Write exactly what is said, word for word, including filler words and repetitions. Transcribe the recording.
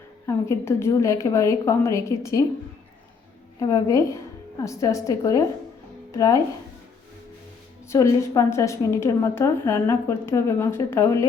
আমি কিন্তু ঝোল একেবারেই কম রেখেছি। এভাবে আস্তে আস্তে করে প্রায় চল্লিশ পঞ্চাশ মিনিটের মতো রান্না করতে হবে মাংস, তাহলে।